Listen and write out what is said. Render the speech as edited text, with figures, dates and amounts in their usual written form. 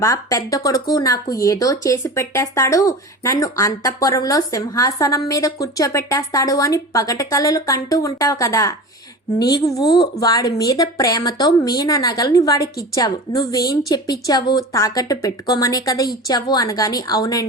పెద్ద కొడుకు నాకు ఏదో చేసి పెట్టేస్తాడు, నన్ను అంతఃపురంలో సింహాసనం మీద కూర్చోపెట్టేస్తాడు అని పగటి కలలు కంటూ ఉంటావు కదా. నీవు వాడి మీద ప్రేమతో మీనా నగల్ని వాడికి ఇచ్చావు. నువ్వేం చెప్పిచ్చావు? తాకట్టు పెట్టుకోమనే కదా ఇచ్చావు అనగాని అవునండి.